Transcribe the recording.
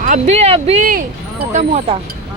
अभी अभी खत्म हुआ था.